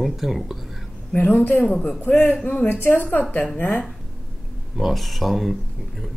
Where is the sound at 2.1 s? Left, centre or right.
Left.